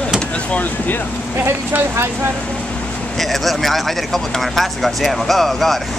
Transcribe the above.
As far as, yeah. Have you tried high side before? Yeah, I mean, I did a couple of times. When I passed the guy, yeah, I'm like, oh, God.